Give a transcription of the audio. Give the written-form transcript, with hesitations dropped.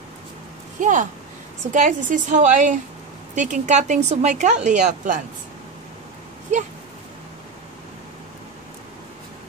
Yeah. So guys, this is how I taking cuttings of my Cattleya plants. Yeah.